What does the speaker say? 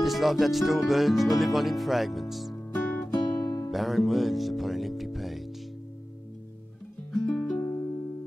This love that still burns will live on in fragments, barren words upon an empty page.